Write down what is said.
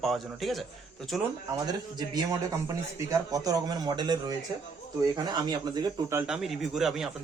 পাওয়ার জন্য, ঠিক আছে? তো চলুন, আমাদের যে বিএম অডিও কোম্পানির স্পিকার কত রকমের মডেলের রয়েছে, তো এখানে আমি আপনাদেরকে টোটালটা আমি রিভিউ করে আমি আপনাদের।